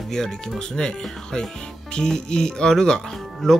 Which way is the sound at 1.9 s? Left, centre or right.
Centre.